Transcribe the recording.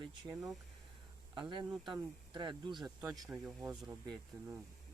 Личинок. Але, ну, там треба дуже точно його зробити. Ну,